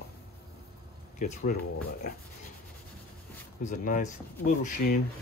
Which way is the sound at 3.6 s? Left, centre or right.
Left.